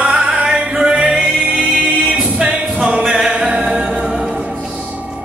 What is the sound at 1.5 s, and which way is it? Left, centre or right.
Music, right.